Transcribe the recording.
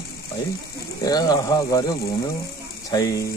है। ए अह गर्यो, घुम्यो छै।